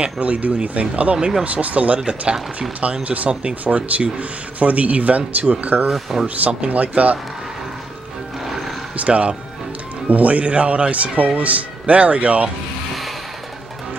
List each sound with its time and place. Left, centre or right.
0.0 s speech: right
5.9 s speech: centre
6.7 s speech: right
8.5 s music: centre
8.9 s speech: right
10.0 s speech: right
11.8 s speech: right